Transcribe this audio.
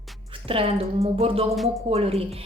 В трендовому бордовому кольорі.